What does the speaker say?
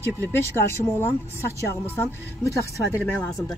Tərkibli 5 qarışımı olan saç yağımızdan mütləq istifadə etmək lazımdır.